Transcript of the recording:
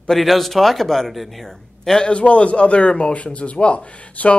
But he does talk about it in here, as well as other emotions as well. So.